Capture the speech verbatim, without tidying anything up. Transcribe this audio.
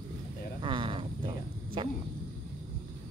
Ha, tu. Siap.